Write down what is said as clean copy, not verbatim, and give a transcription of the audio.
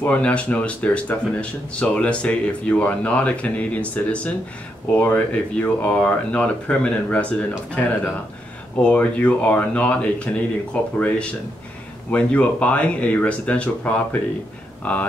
Foreign nationals, there's definition. So let's say if you are not a Canadian citizen, or if you are not a permanent resident of Canada, or you are not a Canadian corporation, when you are buying a residential property,